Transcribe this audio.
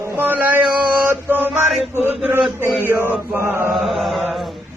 মৌলায় তোমার কুদরতি অপার।